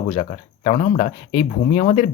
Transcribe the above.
ভুজাকার, কারণ আমরা এই ভূমি আমাদের।